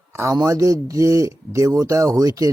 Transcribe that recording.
আমাদের যে দেবতা হয়েছে।